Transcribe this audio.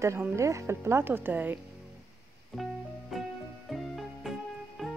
لهم مليح في البلاطو تاعي.